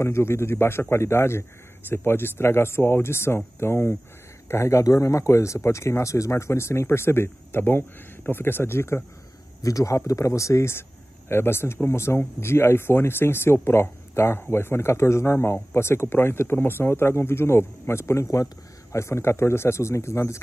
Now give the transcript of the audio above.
Fone de ouvido de baixa qualidade, você pode estragar sua audição. Então, carregador, mesma coisa, você pode queimar seu smartphone sem nem perceber, tá bom? Então fica essa dica, vídeo rápido para vocês, é bastante promoção de iPhone sem ser o Pro, tá? O iPhone 14 normal. Pode ser que o Pro entre em promoção, eu traga um vídeo novo, mas por enquanto, iPhone 14, acesse os links na descrição.